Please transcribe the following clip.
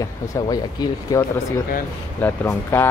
O sea, Guayaquil, ¿qué otra ciudad? La Troncal.